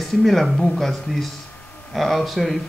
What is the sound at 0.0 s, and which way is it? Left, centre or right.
Speech, centre.